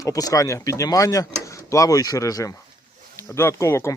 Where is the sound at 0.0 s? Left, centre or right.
Left.